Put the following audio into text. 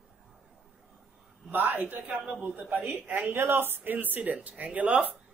বা এটাকে আমরা বলতে পারি angle of incident, angle of.